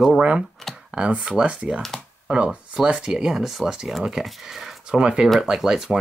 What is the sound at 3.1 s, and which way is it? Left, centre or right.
Speech, centre.